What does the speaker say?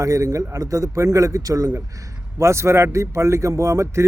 இருங்கள். அடுத்தது பெண்களுக்கு சொல்லுங்கள், பஸ் வராட்டி பள்ளிக்கம் போகாமல்.